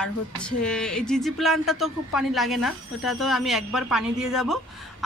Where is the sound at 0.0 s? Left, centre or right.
Centre.